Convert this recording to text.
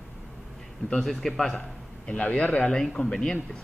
Entonces, ¿qué pasa? En la vida real hay inconvenientes.